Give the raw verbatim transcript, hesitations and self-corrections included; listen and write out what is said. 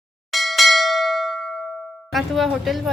Katua hotel.